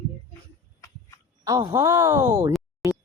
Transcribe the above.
โอ้โห